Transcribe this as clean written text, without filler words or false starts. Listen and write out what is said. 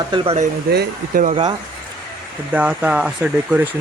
सातलपाड्यामध्ये इथे बघा सध्या आता असं डेकोरेशन.